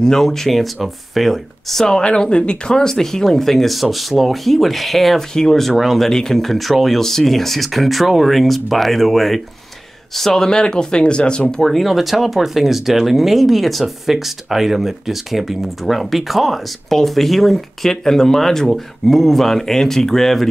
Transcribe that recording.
No chance of failure. So I don't, because the healing thing is so slow, he would have healers around that he can control. You'll see he has his control rings, by the way. So the medical thing is not so important. You know, the teleport thing is deadly. Maybe it's a fixed item that just can't be moved around because both the healing kit and the module move on anti-gravity.